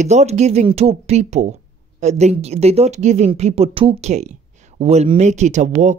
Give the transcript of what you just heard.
They thought giving people 2K will make it a walk.